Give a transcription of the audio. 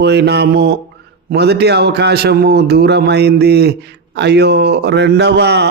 పోయినాము. మొదటి అవకాశము దూరమైంది. అయ్యో, రెండవ.